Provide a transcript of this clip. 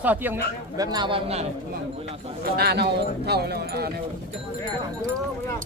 Soh tiang ni, beb na wa na. Ta nao thâo nao.